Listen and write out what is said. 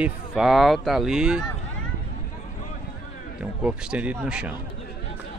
Falta ali. Tem um corpo estendido no chão.